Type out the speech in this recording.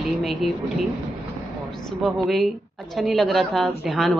में ही उठी और सुबह हो गई। अच्छा नहीं लग रहा था, ध्यान।